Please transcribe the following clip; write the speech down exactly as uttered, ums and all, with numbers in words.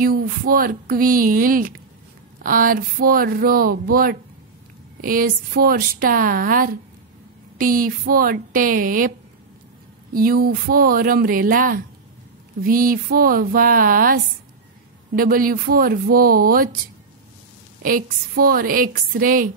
Q for quilt, R for robot, S for star, T for tape, U for umbrella, V for vase, W for watch, X for X-ray.